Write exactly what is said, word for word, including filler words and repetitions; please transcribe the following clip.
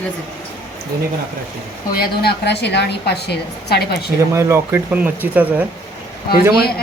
दोन्ही पण अकराशे. हो, या दोन अकराशेला आणि पाचशे साडेपाचशे. त्याच्यामुळे लॉकेट पण मच्छीचाच आहे. त्याच्यामुळे.